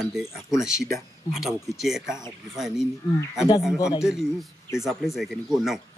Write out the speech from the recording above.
And hakuna shida hata ukicheka, ukifanya nini. It doesn't bother I'm telling you, there's a place I can go now.